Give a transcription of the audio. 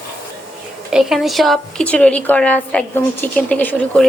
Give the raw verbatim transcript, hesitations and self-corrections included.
এখানে সব কিছু রেডি করা আছে, একদম চিকেন থেকে শুরু করে।